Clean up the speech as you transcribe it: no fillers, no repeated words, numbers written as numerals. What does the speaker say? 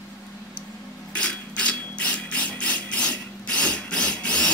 (no speech)